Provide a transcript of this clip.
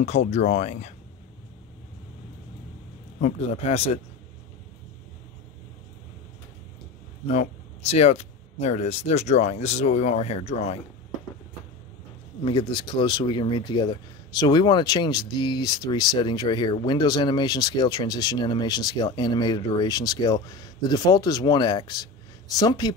Called drawing. Oh, did I pass it? No. See how it's, there it is. There's drawing. This is what we want right here, drawing. Let me get this close so we can read together. So we want to change these three settings right here. Windows animation scale, transition animation scale, animated duration scale. The default is 1x. Some people